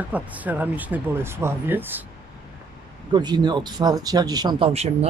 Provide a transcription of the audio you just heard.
Zakład ceramiczny Bolesławiec. Godziny otwarcia 10:18.